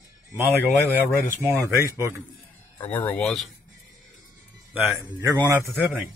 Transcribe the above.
Molly Golightly, I read this morning on Facebook, or wherever it was, that you're going after Tiffany.